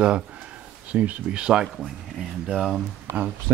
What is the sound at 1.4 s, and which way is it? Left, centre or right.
Speech, centre.